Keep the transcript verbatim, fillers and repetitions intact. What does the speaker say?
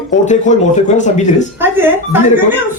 Ortaya koyma, ortaya koyarsan biliriz. Hadi. Sen Bir yere koy. Görüyor musun?